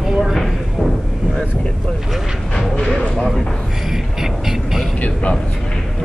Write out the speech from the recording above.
This kid plays good. This kid's Bobby.